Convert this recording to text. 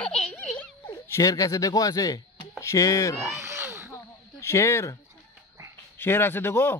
शेर कैसे देखो, ऐसे शेर शेर शेर ऐसे देखो।